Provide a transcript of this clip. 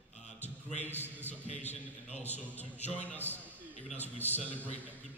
To grace this occasion and also to join us even as we celebrate the good.